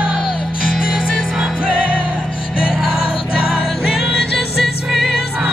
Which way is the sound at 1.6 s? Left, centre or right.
Right.